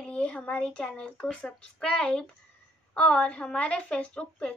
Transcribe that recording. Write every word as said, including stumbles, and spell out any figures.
लिए हमारे चैनल को सब्सक्राइब और हमारे फेसबुक पेज।